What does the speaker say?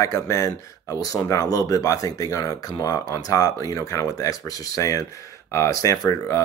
Backup man will slow them down a little bit, but I think they're going to come out on top, you know, kind of what the experts are saying. Stanford.